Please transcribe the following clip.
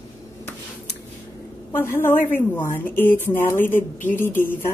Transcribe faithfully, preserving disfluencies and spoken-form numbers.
Well, hello everyone. It's Natalie the Beauty Diva.